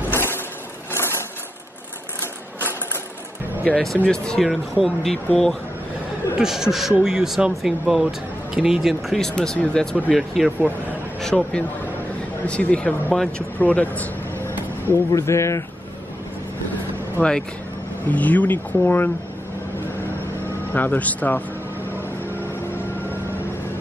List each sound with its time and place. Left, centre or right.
0.1 s vehicle: left
0.9 s crushing: left
3.6 s speech: centre
6.3 s speech: centre
9.2 s speech: centre
15.0 s speech: left
17.2 s speech: left
20.7 s speech: left